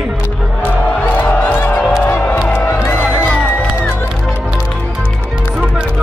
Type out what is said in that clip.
Hyvä, hyvä. Super.